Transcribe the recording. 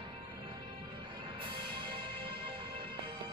(no speech)